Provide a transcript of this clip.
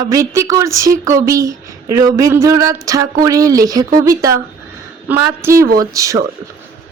আবৃত্তি করছি কবি রবীন্দ্রনাথ ঠাকুরের লেখা কবিতা মাতৃবৎসল।